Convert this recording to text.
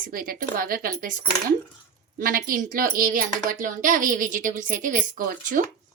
పోయేటట్టు బాగా కలిపేసుకుందాం. మనకి ఇంట్లో ఏవి అందుబాటులో ఉంటే అవి వెజిటేబుల్స్ అయితే వేసుకోవచ్చు.